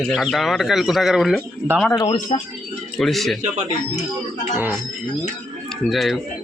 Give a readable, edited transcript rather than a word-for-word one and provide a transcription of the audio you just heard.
আর দামাটা কাল কোথাকার বললো? দামাটা উড়িষ্যা। উড়িষ্যা। ও, যাই হোক।